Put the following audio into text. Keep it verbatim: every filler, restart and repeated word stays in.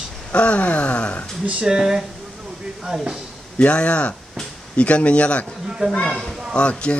Ah. Bisa ice. Ya ya. Ikan menyalak. Ikan menyalak. Oke.